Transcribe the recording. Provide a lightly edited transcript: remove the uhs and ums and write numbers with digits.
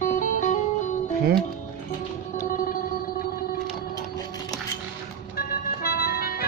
(no speech)